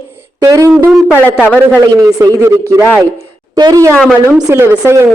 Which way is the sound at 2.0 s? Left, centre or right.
Right.